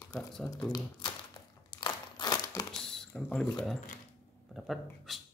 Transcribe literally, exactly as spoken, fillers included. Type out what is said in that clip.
Buka satu. Ups, gampang dibuka ya. Dapat.